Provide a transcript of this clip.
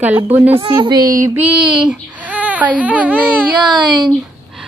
Kalbo na si baby. Kalbo na yan.